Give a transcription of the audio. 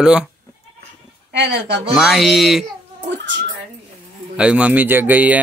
बोलो। माही। कुछ। अभी मम्मी जग गई है।